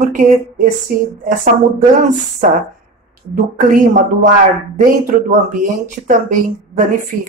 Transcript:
Porque essa mudança do clima, do ar dentro do ambiente também danifica.